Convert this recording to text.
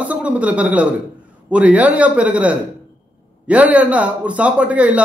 அரச குடும்பத்தில் பிறக்கல, அவர் ஒரு ஏழையா பிறக்கிறாரு. ஏழைன்னா ஒரு சாப்பாட்டுக்கே இல்லாத.